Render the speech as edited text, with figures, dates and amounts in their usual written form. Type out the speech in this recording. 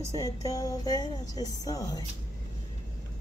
Is that dog over there? I just saw it.